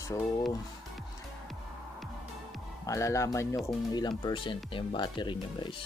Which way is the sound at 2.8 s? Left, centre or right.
Centre.